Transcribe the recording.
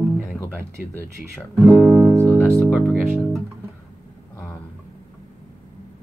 And then go back to the G sharp. So that's the chord progression.